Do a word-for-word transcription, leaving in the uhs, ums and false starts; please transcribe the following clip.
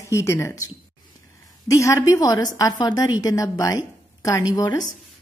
Heat energy. The herbivores are further eaten up by carnivores.